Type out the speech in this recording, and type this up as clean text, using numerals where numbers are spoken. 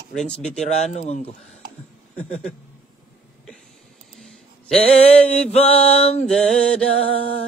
Renz Veterano man ko. Save me from the dark.